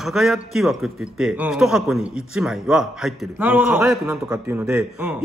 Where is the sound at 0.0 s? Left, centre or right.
Centre.